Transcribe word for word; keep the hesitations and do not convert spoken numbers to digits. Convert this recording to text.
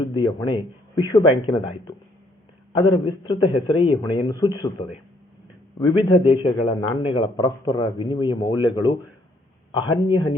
ಅಭಿವೃದ್ಧಿಯ ಹೊಣೆ ವಿಶ್ವಬ್ಯಾಂಕಿನದಾಯಿತು. ಅದರ ವಿಸ್ತೃತ ಹೆಸರೇ ಈ ಹೊಣೆಯನ್ನು ಸೂಚಿಸುತ್ತದೆ. ವಿವಿಧ ದೇಶಗಳ ನಾಣ್ಯಗಳ ಪರಸ್ಪರ ವಿನಿಮಯ ಮೌಲ್ಯಗಳು ಅಹನ್ಯಹನೀಯವಾಗಿ.